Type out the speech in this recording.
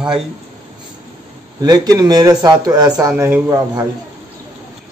भाई, लेकिन मेरे साथ तो ऐसा नहीं हुआ भाई।